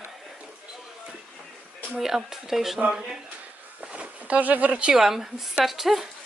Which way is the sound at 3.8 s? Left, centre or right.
Right.